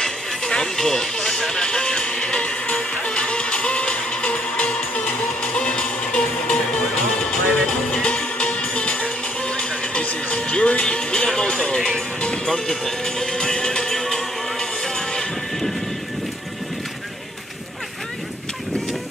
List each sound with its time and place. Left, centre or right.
0.0 s music: left
12.4 s music: centre